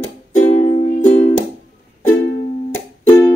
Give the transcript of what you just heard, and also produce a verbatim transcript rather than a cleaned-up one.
(no speech)